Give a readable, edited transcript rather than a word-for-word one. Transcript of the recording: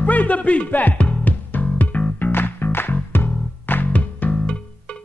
Bring the beat back.